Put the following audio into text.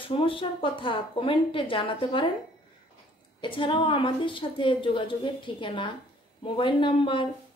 সমস্যার কথা কমেন্টে জানাতে পারেন। এছাড়াও আমাদের সাথে যোগাযোগের ঠিকানা, মোবাইল নাম্বার।